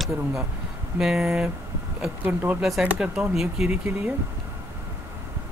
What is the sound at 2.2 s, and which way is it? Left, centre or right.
Speech, right.